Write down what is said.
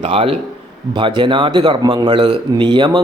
ഭജനാദി കർമ്മങ്ങൾ നിയമ.